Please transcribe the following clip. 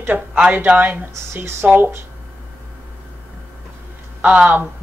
Up iodine sea salt.